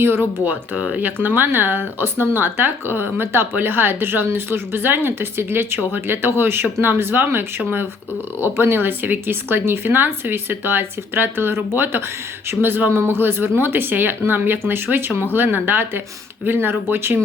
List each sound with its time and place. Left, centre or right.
0.0 s speech: right
8.5 s speech: right